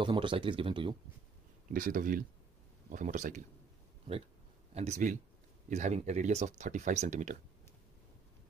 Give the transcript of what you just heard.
Of a motorcycle is given to you. This is the wheel of a motorcycle, right? And this wheel is having a radius of 35 centimeter.